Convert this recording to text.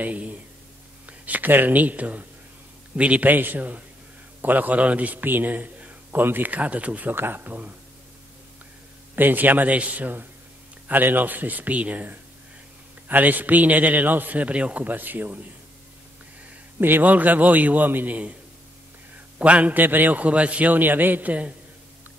Schernito, vilipeso, con la corona di spine conficcata sul suo capo. Pensiamo adesso alle nostre spine, alle spine delle nostre preoccupazioni. Mi rivolgo a voi uomini, quante preoccupazioni avete?